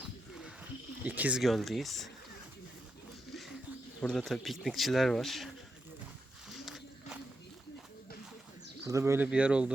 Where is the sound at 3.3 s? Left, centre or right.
Centre.